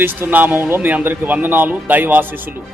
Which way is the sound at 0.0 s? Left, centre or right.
Right.